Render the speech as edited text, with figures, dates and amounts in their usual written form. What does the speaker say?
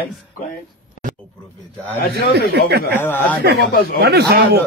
Quiet. Hatina zvavo. Vane zvavo.